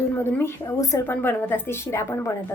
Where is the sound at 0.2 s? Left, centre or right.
Left.